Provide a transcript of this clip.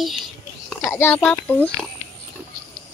Tak ada apa-apa.